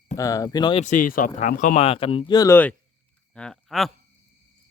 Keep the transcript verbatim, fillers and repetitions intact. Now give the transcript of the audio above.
เอ่อพี่น้อง FC สอบถามเข้ามากันเยอะเลย นะฮะอ้าว